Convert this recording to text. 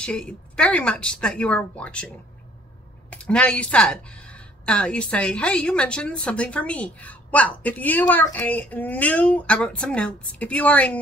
Appreciate very much that you are watching. Now you say, hey, you mentioned something for me. Well, if you are a new, I wrote some notes. If you are a